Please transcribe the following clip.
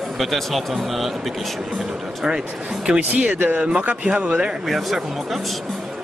But that's not a big issue, you can do that. All right. Can we see the mock-up you have over there? We have several mock-ups.